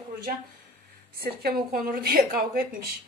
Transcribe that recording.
Kuracağım. Sirke mi konur diye kavga etmiş.